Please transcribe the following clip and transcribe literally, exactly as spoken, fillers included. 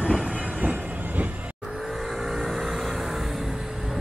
(no speech)